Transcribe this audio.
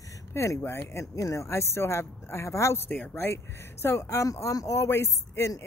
But anyway, and you know, I have a house there, right? So I'm always in.